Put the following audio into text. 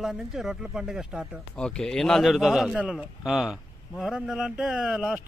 నుంచి రొట్టెల పండుగ స్టార్ట్. ఓకే, ఎన్నాళ్ళు జరుగుతుంది? మొహరం నెలలో. మొహరం నెల అంటే లాస్ట్.